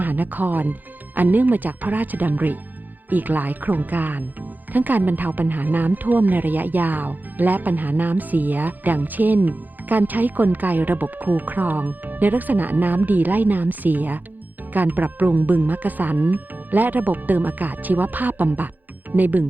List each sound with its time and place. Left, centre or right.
0.0 s speech: right